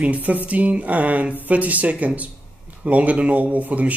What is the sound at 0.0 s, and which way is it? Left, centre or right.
A man's voice, right.